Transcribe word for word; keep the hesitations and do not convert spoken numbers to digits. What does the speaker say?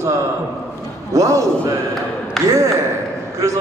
와우. 네. 예. 그래서.